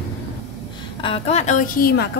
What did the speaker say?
Các bạn ơi, khi mà các